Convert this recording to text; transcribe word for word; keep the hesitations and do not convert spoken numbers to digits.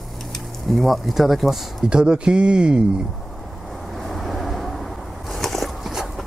今いただきます。いただき。